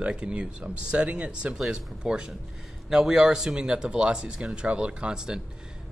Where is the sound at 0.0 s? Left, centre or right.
Centre.